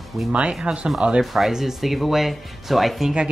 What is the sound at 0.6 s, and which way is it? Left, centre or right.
Speech, right.